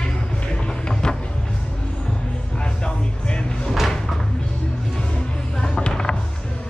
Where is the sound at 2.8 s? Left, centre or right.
Left.